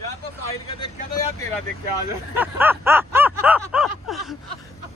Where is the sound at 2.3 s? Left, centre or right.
Centre.